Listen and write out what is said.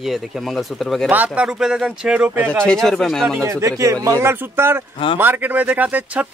ये देखिए मंगलसूत्र वगैरह 72 रुपए दर्जन, 6 रुपए का। 6-6 रुपए में मंगलसूत्र। देखिए मंगलसूत्र मार्केट में दिखाते 36।